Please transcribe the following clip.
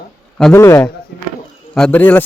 ಅದನ್ನು ಅದು ಬರೀ ಎಲ್ಲ.